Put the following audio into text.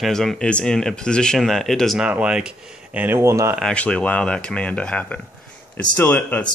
Mechanism is in a position that it does not like, and it will not actually allow that command to happen. It's still